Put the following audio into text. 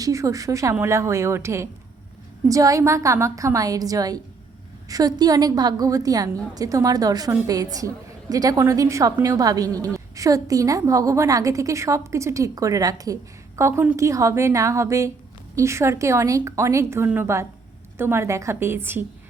শস্য শ্যামলা হয়ে ওঠে। জয় মা কামাখ্যা মায়ের জয়। সত্যি অনেক ভাগ্যবতী আমি যে তোমার দর্শন পেয়েছি, যেটা কোনোদিন স্বপ্নেও ভাবিনি। সত্যি না, ভগবান আগে থেকে সব কিছু ঠিক করে রাখে, কখন কি হবে না হবে। ঈশ্বরকে অনেক অনেক ধন্যবাদ, তোমার দেখা পেয়েছি।